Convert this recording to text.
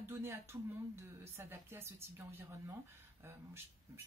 Donné à tout le monde de s'adapter à ce type d'environnement. Je